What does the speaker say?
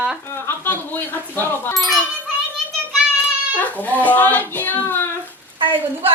아빠도 목에 같이 걸어봐. 생일 축하해. 고마워. 아, 귀여워. 아이고, 누가.